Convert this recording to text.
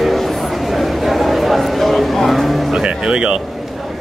Okay, here we go.